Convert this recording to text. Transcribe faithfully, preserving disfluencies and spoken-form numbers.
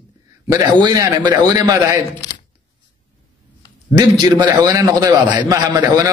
Madaxweyneana madaxweyne maad ahayd, dib jir madaxweyne noqday baad ahayd, maaha madaxweyne.